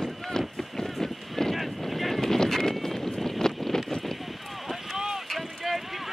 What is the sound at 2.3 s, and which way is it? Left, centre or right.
Horse, centre.